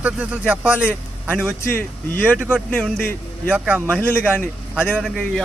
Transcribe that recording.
కృతజ్ఞతలు చెప్పాలి అని వచ్చి ఈ ఏటుకొట్టుని ఉండి ఈ యొక్క మహిళలు కానీ అదేవిధంగా ఈ